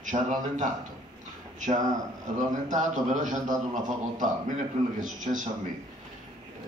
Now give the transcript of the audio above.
Ci ha rallentato, però ci ha dato una facoltà, almeno è quello che è successo a me.